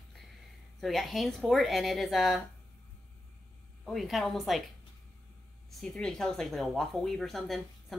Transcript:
So we got Hainesport, and it is a, oh, you can kind of almost like see through, you can tell it's like a waffle weave or something.